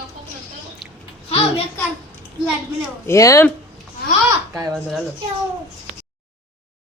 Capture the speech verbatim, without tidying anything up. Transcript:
હા, બેકાર લાડ બનાવો. એમ? હા. કાંઈ વાંધો નહીં, હાલો.